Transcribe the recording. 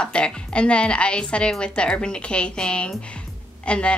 Up there. And then I set it with the Urban Decay thing, and then